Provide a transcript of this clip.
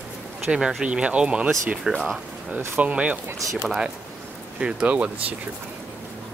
这面是一面欧盟的旗帜啊，风没有，起不来。这是德国的旗帜。